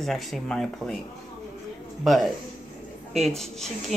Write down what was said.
Is actually my plate, but it's chicken.